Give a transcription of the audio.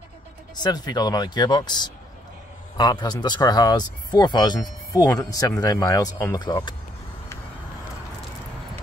7-speed automatic gearbox. And at present this car has 4,479 miles on the clock.